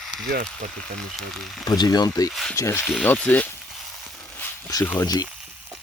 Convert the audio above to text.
Gdzie masz patyka myszego? Po dziewiątej ciężkiej nocy przychodzi.